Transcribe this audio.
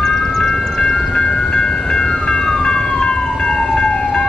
(no speech)